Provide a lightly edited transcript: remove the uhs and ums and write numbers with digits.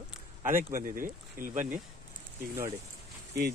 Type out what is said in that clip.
ಅದಕ್ಕೆ ಬಂದಿದ್ದೀವಿ. ಇಲ್ಲಿ ಬನ್ನಿ, ಈಗ ನೋಡಿ ಈ.